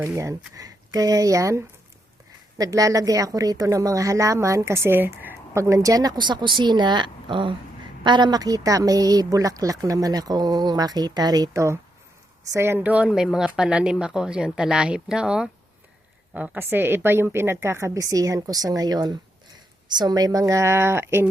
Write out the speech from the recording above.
Yan. Kaya yan, naglalagay ako rito ng mga halaman kasi pag nandyan ako sa kusina, oh, para makita may bulaklak naman akong makita rito. So yan doon, may mga pananim ako, yung talahib na oh. Oh, kasi iba yung pinagkakabisihan ko sa ngayon. So may mga